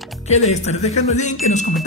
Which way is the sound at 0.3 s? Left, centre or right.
Left.